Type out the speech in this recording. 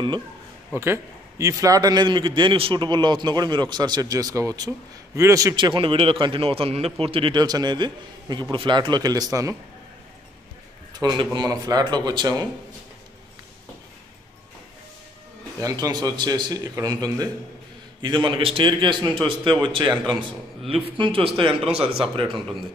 Okay, ఈ flat అనేది మీకు దేనికి సూటబుల్ అవుతుందో కూడా మీరు ఒకసారి సెట్ చేసుకోవచ్చు. వీడియో స్కిప్ చేయకుండా వీడియోలో కంటిన్యూ అవుతుందండి. పూర్తి డీటెయిల్స్ అనేది మీకు ఇప్పుడు ఫ్లాట్లోకి వెళ్ళిస్తాను. చూడండి, ఇప్పుడు మనం ఫ్లాట్లోకి వచ్చాము. ఎంట్రన్స్ వచ్చేసి ఇక్కడ ఉంటుంది. ఇది మనకి స్టేర్ కేస్ నుంచి వస్తే వచ్చే ఎంట్రన్స్, లిఫ్ట్ నుంచి వస్తే ఎంట్రన్స్ అది సపరేట్ ఉంటుంది.